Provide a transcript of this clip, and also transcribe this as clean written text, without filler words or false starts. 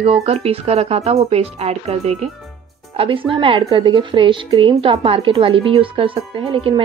भिगोकर पीस कर रखा था वो पेस्ट ऐड कर देंगे। अब इसमें हम ऐड कर देंगे फ्रेश क्रीम। तो आप मार्केट वाली भी यूज़ कर सकते हैं, लेकिन।